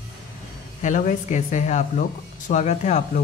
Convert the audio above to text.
Hello guys, कैसे हैं आप लोग? स्वागत है आप लोग।